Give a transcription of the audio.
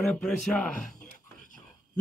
Ne pressure.